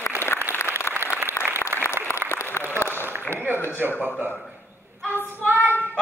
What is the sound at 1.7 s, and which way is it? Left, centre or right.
Applause, right.